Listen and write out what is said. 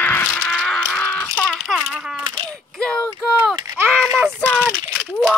Google, Amazon.